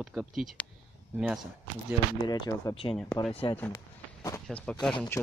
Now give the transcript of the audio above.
Подкоптить мясо, сделать горячего копчения, поросятину. Сейчас покажем, что.